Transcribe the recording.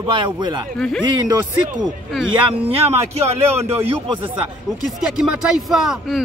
Ubaya Ubwela. Hii ndo siku ya mnyama akiwa leo ndo yupo sasa. Ukisikia kimataifa.